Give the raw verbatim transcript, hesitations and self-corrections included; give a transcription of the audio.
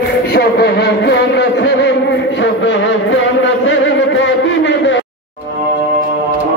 شبه.